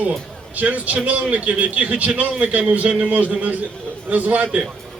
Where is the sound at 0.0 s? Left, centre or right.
Right.